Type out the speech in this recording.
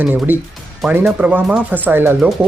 નીવડી. પાણીના પ્રવાહમાં ફસાયેલા લોકો.